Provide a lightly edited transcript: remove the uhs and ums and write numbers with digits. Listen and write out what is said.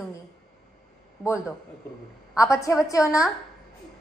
दूंगी, बोल दो। आप अच्छे बच्चे हो ना?